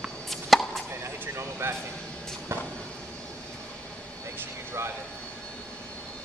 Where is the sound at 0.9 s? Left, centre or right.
Right.